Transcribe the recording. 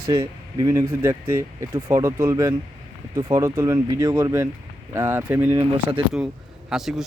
বিভিন্ন কিছু দেখতে, একটু ফটো তুলবেন, ভিডিও করবেন, ফ্যামিলি মেম্বারের সাথে একটু হাসি খুশি।